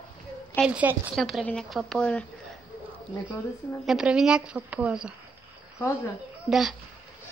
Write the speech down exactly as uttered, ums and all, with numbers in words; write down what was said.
Ето сега ти направи някаква поза. На какво да се направи? Направи някаква поза. Поза? Да.